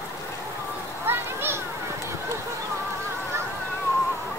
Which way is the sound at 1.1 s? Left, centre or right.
Right.